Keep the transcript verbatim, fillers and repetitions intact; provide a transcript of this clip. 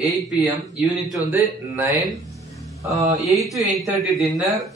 Eight P M. Unit வந்து nine. Eight to eight thirty dinner.